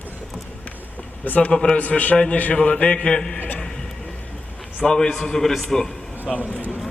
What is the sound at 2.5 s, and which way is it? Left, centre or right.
Speech, left.